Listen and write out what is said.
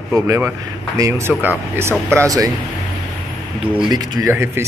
Problema nenhum no seu carro. Esse é o prazo aí do líquido de arrefecimento.